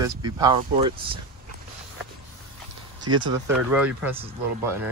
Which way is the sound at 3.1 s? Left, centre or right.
Right.